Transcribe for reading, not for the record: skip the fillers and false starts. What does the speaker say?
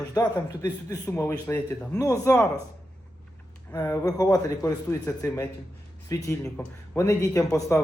Да, там туди-сюди сума вийшла, я тебе дам. Ну зараз вихователі користуються цим этим світильником. Вони дітям поставили.